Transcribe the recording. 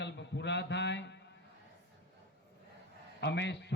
પૂરા થાય, અમે.